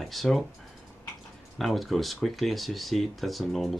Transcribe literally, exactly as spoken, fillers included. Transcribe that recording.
Like so. Now it goes quickly, as you see. That's a normal.